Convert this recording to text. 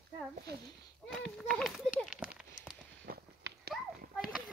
Tamam hadi. Ay.